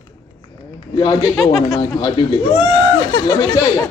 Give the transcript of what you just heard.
Yeah, I get going, and I do get going. Let me tell you.